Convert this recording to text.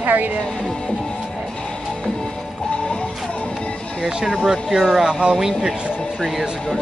How are you doing? Yeah, I should have brought your Halloween picture from 3 years ago.